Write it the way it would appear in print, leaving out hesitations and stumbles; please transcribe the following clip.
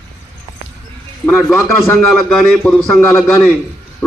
మన డ్వాక్రా సంఘాలకు కానీ పొదుపు సంఘాలకు కానీ.